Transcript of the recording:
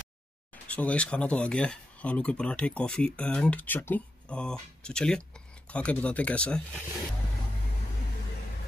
So guys खाना तो आ गया है, आलू के पराठे, कॉफ़ी एंड चटनी। तो चलिए खा के बताते हैं कैसा है।